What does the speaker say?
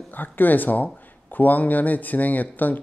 학교에서 9학년에 진행했던